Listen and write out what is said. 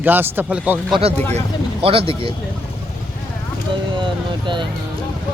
গাছটা ফলে কটার দিকে? কটার দিকে? 9টা।